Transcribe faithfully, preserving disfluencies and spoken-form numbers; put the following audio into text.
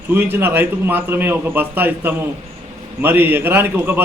చూపించిన రైతుకు మాత్రమే ఒక బస్తా ఇస్తాము. మరి ఎకరానికి ఒక.